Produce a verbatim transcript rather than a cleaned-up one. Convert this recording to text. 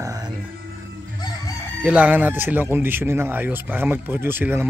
Kailangan natin silang kondisyonin ng ayos para mag-produce sila ng